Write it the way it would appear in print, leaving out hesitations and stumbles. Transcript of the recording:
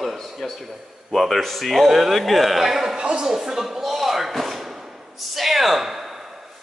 Those yesterday. Well, they're seeing it again. Oh, I have a puzzle for the blog! Sam!